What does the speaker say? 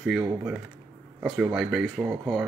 Feel, but I still like baseball cards.